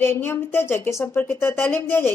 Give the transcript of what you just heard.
ନିୟମିତ ଯଜ୍ଞ ସମ୍ପର୍କିତ ତାଲିମ ଦିଆଯାଇ।